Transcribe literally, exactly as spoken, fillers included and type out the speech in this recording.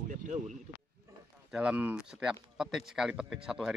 Dalam setiap petik, sekali petik satu hari.